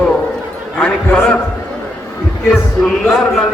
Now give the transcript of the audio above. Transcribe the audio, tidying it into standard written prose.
आणि खरंच इतके सुंदर.